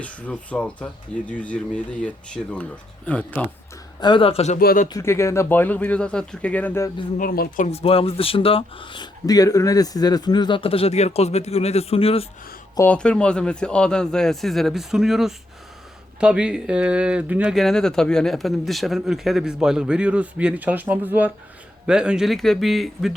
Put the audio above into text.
536 727 77 14. Evet, tamam. Evet arkadaşlar, bu arada Türkiye genelinde bayılık veriyoruz arkadaşlar. Türkiye genelinde bizim normal Formix boyamız dışında diğer ürünleri de sizlere sunuyoruz arkadaşlar. Diğer kozmetik ürünleri de sunuyoruz. Kuaför malzemesi A'dan Z'ye sizlere biz sunuyoruz. Tabi dünya genelinde de tabi yani efendim dış efendim ülkeye de biz bayılık veriyoruz. Bir yeni çalışmamız var. Ve öncelikle bir